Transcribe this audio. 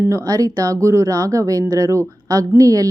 ಅರಿತ ಗುರು ರಾಘವೇಂದ್ರರು ಅಗ್ನಿಯಲ್ಲಿ.